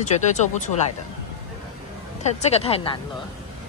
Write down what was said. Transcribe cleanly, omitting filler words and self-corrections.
绝对做不出来的，这个太难了。